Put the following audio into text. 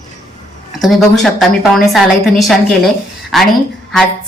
तुम्ही बघू शकता, मी 5.75ला इथं निशाण केले आणि हा.